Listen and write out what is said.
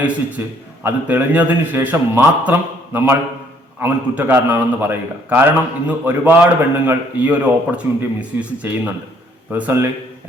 അന്വേഷിച്ച് അത് തെളിഞ്ഞതിന് ശേഷം മാത്രം നമ്മൾ അവൻ കുറ്റക്കാരനാണെന്ന് പറയുക. കാരണം ഇന്ന് ഒരുപാട് പെണ്ണുങ്ങൾ ഈ ഒരു ഓപ്പർച്യൂണിറ്റി മിസ്യൂസ് ചെയ്യുന്നുണ്ട്. പേഴ്സണലി.